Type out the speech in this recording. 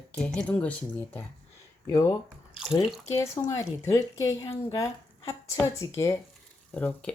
이렇게 해둔 것입니다. 요 들깨 송아리, 들깨 향과 합쳐지게 이렇게.